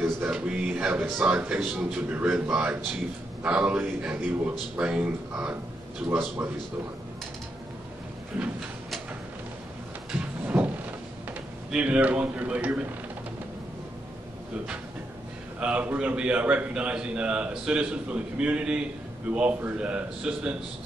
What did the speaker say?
Is that we have a citation to be read by Chief Donnelly, and he will explain to us what he's doing. Good evening, everyone. Can everybody hear me? Good. We're going to be recognizing a citizen from the community who offered assistance.